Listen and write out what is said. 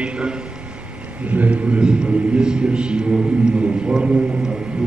Że Królestwo Niebieskie przyjęło inną formę, a